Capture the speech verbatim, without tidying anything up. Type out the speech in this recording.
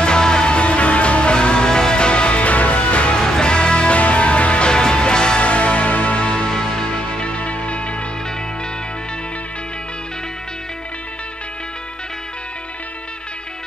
I give it away. Day after day.